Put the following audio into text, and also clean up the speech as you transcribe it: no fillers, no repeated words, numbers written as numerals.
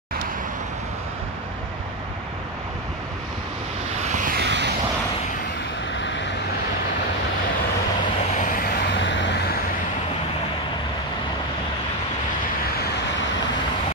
(no speech)